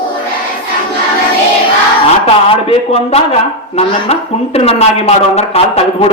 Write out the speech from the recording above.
ಆಟ ಆಡಬೇಕು ಅಂದಾಗ ನನ್ನನ್ನ ಕುಂಟನನ್ನಾಗಿ ಮಾಡು ಅಂದ್ರೆ ಕಾಲು ತೆಗೆದ್ಬಿಡು.